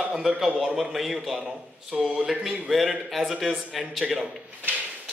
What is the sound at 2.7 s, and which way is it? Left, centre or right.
Speech, right.